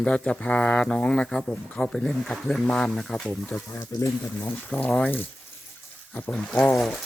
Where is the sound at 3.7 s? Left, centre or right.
Left.